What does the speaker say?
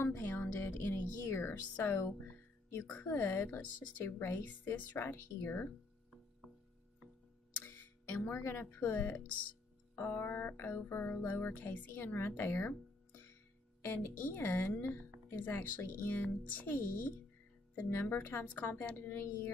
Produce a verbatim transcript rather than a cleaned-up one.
Compounded in a year. So you could, let's just erase this right here, and we're gonna put R over lowercase n right there, and N is actually N T, the number of times compounded in a year.